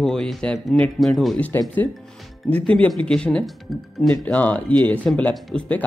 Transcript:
हो या चाहे नेटमेड हो, इस टाइप से जितनी भी एप्लीकेशन है नेट ये सिंपल ऐप उस पर।